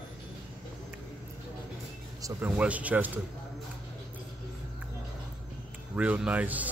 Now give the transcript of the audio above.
It's up in Westchester. Real nice.